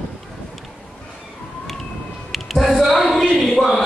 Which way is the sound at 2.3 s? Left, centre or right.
Centre.